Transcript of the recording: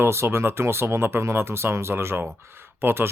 Tym osobom na pewno na tym samym zależało. Po to,